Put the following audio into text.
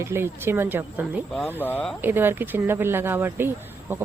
ఇచ్చేయమని చెప్తుంది. ఇదివరకు చిన్న పిల్ల కాబట్టి ఒక